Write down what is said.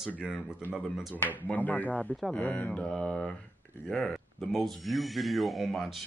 Again with another Mental Health Monday. Oh my God, bitch, I love And him. Yeah, the most viewed video on my